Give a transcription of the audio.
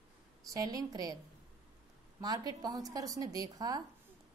Selling crepe. Market पहुंचकर उसने देखा।